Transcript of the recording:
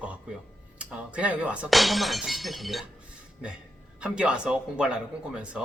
것 같고요. 그냥 여기 와서 깽판만 안 치시면 됩니다. 네, 함께 와서 공부할 날을 꿈꾸면서.